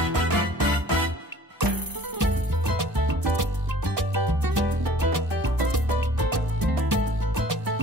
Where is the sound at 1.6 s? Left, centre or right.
Right.